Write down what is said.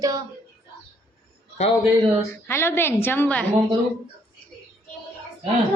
તો ખાઓ કેરીનો રસ. હાલો બેન, જમવા. આમ કરું, હા.